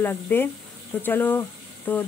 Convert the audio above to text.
লাগবে। তো চলো, তো।